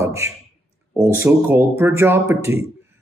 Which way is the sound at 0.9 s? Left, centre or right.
Centre.